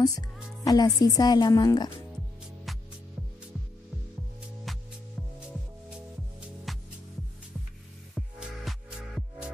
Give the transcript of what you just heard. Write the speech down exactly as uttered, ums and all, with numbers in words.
A la sisa de la manga.